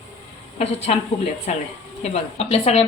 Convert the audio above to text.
अशा छान फुगल्यात सगळ्या. हे बघा, आपल्या सगळ्या.